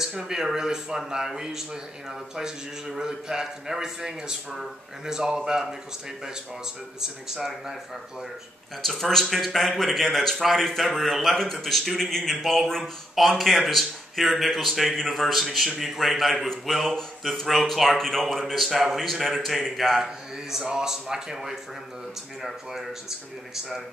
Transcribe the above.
It's going to be a really fun night. We usually, the place is usually really packed, and everything is for and is all about Nicholls State baseball. So it's an exciting night for our players. That's a first pitch banquet. Again, that's Friday, February 11th at the Student Union Ballroom on campus here at Nicholls State University. Should be a great night with Will the Thrill Clark. You don't want to miss that one. He's an entertaining guy. He's awesome. I can't wait for him to meet our players. It's going to be an exciting